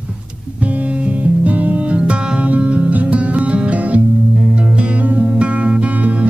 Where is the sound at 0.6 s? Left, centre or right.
Right.